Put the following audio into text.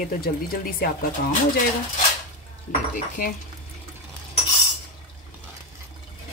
तो जल्दी जल्दी से आपका काम हो जाएगा। ये देखें।